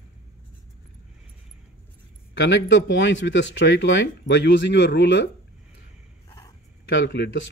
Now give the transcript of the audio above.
Connect the points with a straight line by using your ruler. Calculate the